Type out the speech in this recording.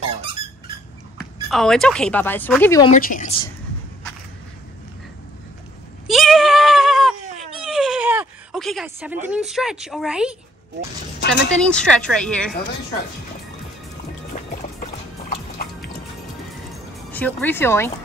Oh, it's okay, Bubba. We'll give you one more chance. Yeah! Yeah! Okay, guys, seventh inning stretch, all right? Seventh inning stretch right here. Seventh inning stretch. Refueling.